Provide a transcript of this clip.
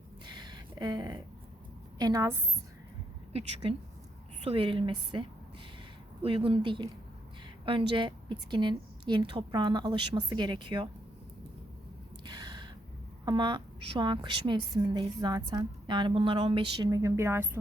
En az 3 gün su verilmesi uygun değil. Önce bitkinin yeni toprağına alışması gerekiyor. Ama şu an kış mevsimindeyiz zaten. Yani bunlara 15-20 gün, bir ay su